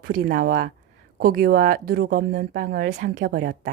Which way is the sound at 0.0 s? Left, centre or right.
Right.